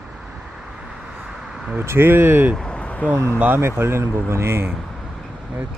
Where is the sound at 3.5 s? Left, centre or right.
Right.